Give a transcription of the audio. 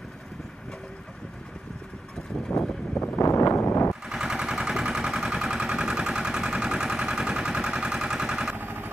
(no speech)